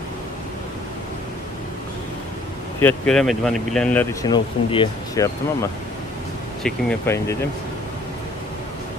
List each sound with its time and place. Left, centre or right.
2.8 s speech: centre
4.2 s speech: centre
6.6 s speech: centre